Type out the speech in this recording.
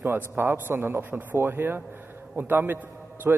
Nur als Papst, sondern auch schon vorher und damit so.